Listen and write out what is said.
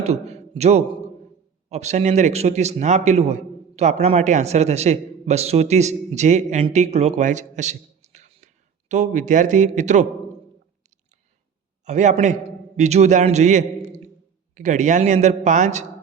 પરંતુ જો ઓપ્શનની અંદર 130 ના આપેલું હોય તો આપણા માટે આન્સર થશે 230, જે એન્ટી ક્લોકવાઇઝ હશે. તો વિદ્યાર્થી મિત્રો, હવે આપણે બીજું ઉદાહરણ જોઈએ કે ઘડિયાળની અંદર 5.